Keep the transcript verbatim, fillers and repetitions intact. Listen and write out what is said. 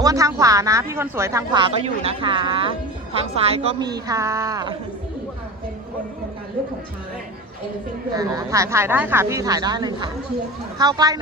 อ้วนทางขวานะ พี่คนสวยทางขวาก็อยู่นะคะ ทางซ้ายก็มีค่ะ เป็นโครงการลูกของช้าง Elephant World ถ่ายถ่ายได้ค่ะพี่ถ่ายได้เลยค่ะ เข้าใกล้